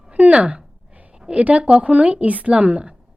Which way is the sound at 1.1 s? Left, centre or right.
Centre.